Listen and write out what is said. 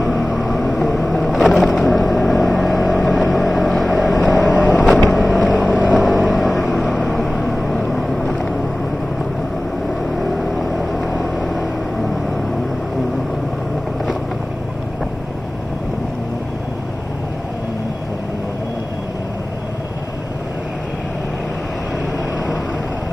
(no speech)